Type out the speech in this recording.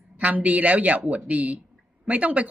ทำดีแล้วอย่าอวดดี ไม่ต้องไป